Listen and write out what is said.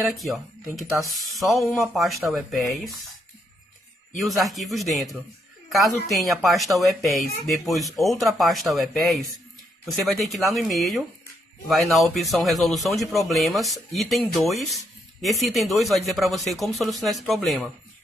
Aqui, ó, tem que estar só uma pasta WEPES e os arquivos dentro. Caso tenha pasta WEPES, depois outra pasta WEPES, você vai ter que ir lá no e-mail, vai na opção resolução de problemas, item 2. Nesse item 2 vai dizer para você como solucionar esse problema.